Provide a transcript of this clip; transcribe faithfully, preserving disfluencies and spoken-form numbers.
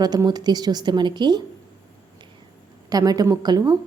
తర్వాత మూత తీసి చూస్తే మనకి టమాటో ముక్కలు.